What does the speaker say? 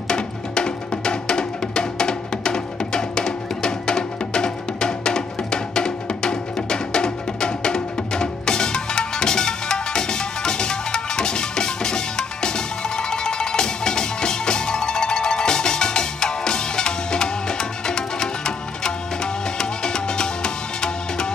(no speech)